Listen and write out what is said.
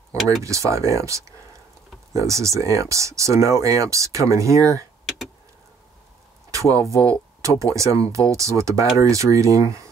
Or maybe just 5 amps. No, this is the amps. So no amps coming here. 12 volt, 12.7 volts is what the battery's reading.